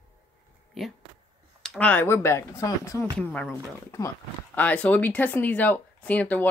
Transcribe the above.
Yeah. Alright, we're back. Someone came in my room, bro. Like, come on. Alright, so we'll be testing these out, seeing if they're water.